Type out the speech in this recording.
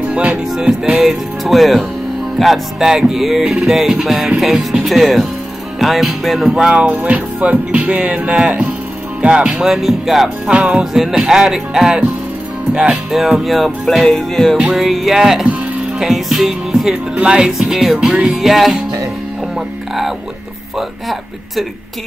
Money since the age of 12. Got to stack it every day, man, can't you tell? I ain't been around, where the fuck you been at? Got money, got pounds in the attic at. Goddamn Young Blaze, yeah, where he at? Can't see me, hit the lights, yeah, where he at? Hey. Oh my God, what the fuck happened to the kid?